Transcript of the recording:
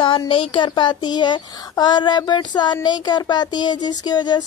On नहीं कर पाती है और रैबिट्स ऑन नहीं कर पाती है, जिसकी वजह।